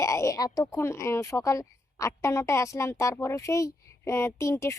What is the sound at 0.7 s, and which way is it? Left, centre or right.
A woman's voice, left.